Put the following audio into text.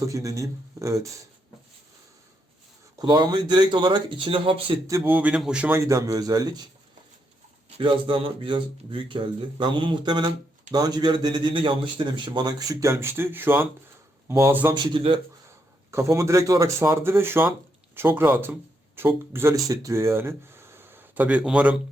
Takayım, deneyeyim. Evet. Kulağımı direkt olarak içine hapsetti. Bu benim hoşuma giden bir özellik. Biraz da ama biraz büyük geldi. Ben bunu muhtemelen daha önce bir yerde denediğimde yanlış denemişim. Bana küçük gelmişti. Şu an muazzam şekilde kafamı direkt olarak sardı ve şu an çok rahatım. Çok güzel hissettiriyor yani. Tabii umarım.